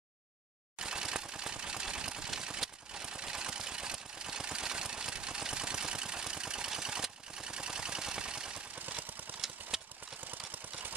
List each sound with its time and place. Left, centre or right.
0.7 s typewriter: centre
2.9 s a sound: right
5.4 s vehicle: centre
6.7 s a sound: centre
8.7 s engine: right
9.4 s engine: centre
10.2 s engine: right